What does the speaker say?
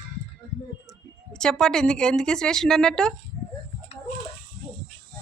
చెప్పట్టు, ఎందుకు విసిరేసిండు అన్నట్టు?